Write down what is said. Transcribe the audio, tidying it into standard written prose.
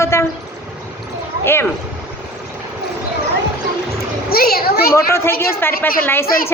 એમ તું મોટો થઈ ગયો છે, તારી પાસે લાયસન્સ.